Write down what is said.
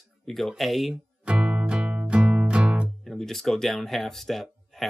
We go A, and we just go down half step, half.